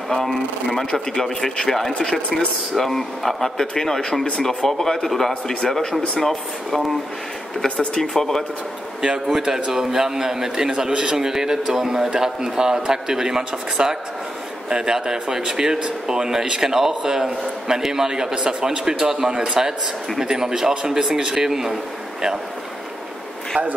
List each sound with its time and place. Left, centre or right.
0.1 s speech: centre
5.3 s speech: left
5.7 s speech: centre
7.6 s speech: left
8.0 s speech: centre
9.4 s a man's voice: centre
18.5 s speech: right
18.9 s a man's voice: centre